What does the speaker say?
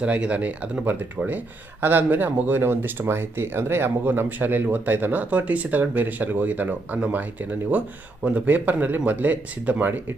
ಹಾಜರಾಗಿದ್ದಾನೆ, ಅದನ್ನು ಬರೆದಿಟ್ಕೊಳ್ಳಿ. ಅದಾದಮೇಲೆ ಆ ಮಗುವಿನ ಒಂದಿಷ್ಟು ಮಾಹಿತಿ, ಅಂದರೆ ಆ ಮಗು ನಮ್ಮ ಶಾಲೆಯಲ್ಲಿ ಓದ್ತಾ ಇದ್ದಾನೋ ಅಥವಾ TC ತಗೊಂಡು ಬೇರೆ ಶಾಲೆಗೆ ಹೋಗಿದ್ದಾನೋ ಅನ್ನೋ ಮಾಹಿತಿಯನ್ನು ನೀವು ಒಂದು ಪೇಪರ್ನಲ್ಲಿ ಮೊದಲೇ ಸಿದ್ಧ ಮಾಡಿ.